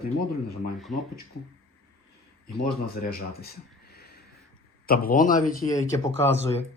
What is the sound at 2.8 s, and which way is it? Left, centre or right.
Speech, left.